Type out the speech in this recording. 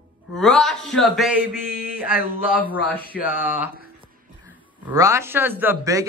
Russia, baby! I love Russia. Russia's the biggest.